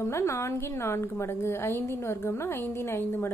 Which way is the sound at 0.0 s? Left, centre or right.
Left.